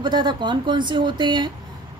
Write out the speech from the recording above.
पता था कौन कौन से होते हैं।